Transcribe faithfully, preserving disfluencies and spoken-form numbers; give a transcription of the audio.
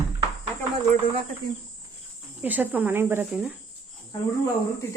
ಯಾಕಮ್ಮ ರೋಡ್ ಹಾಕತ್ತೀನಿ. ಎಷ್ಟೊತ್ತು ಮನೆಗೆ ಬರತ್ತೀನ? ಅಲ್ಲಿ ಹುಡುಗ ಹುಡುಗ.